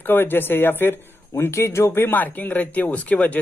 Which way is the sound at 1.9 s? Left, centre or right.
Left.